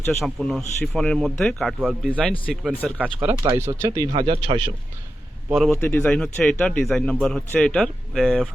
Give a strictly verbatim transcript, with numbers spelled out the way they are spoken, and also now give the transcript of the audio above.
হচ্ছে সম্পূর্ণ শিফনের মধ্যে কাটওয়ার্ক ডিজাইন, সিকোয়েন্সের কাজ করা। প্রাইস হচ্ছে তিন হাজার ছয়শো। পরবর্তী ডিজাইন হচ্ছে এটা, ডিজাইন নাম্বার হচ্ছে এটার।